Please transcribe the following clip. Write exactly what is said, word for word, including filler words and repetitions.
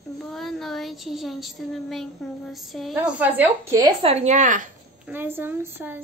Boa noite, gente. Tudo bem com vocês? Nós vamos fazer o quê, Sarinha? Nós vamos fazer.